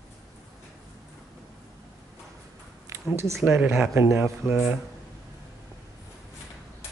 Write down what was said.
And just let it happen now, Fleur.